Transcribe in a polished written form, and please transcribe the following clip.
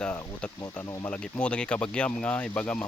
utek mo, ta no malagip mo dagiti kabagiam nga ibagam.